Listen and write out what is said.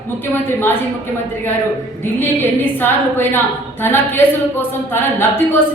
ముఖ్యమంత్రి, మాజీ ముఖ్యమంత్రి గారు ఢిల్లీకి ఎన్నిసార్లు పోయినా తన కేసుల కోసం, తన లబ్ధి కోసం.